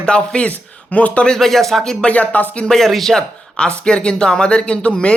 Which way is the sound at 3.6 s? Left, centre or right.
Left.